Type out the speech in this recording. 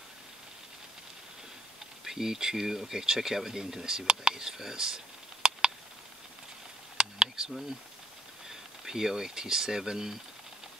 P2, okay, check out on the internet, see what that is first. And the next one, PO87.